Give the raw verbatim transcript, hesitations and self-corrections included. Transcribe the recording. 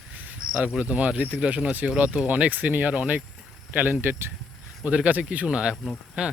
তারপরে তোমার হৃতিক রোশন আছে, ওরা তো অনেক সিনিয়র, অনেক ট্যালেন্টেড, ওদের কাছে কিছু না এখনও, হ্যাঁ।